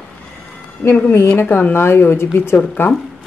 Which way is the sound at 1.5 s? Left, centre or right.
Left.